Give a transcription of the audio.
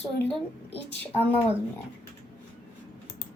Öldüm hiç anlamadım yani.